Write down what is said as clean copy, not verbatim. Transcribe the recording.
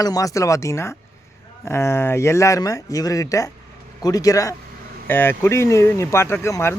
மாதத்தில் பார்த்தீங்கன்னா எல்லாருமே இவர்கிட்ட குடிக்கிற குடிநீர் நிப்பாட்டுறதுக்கு மருந்து.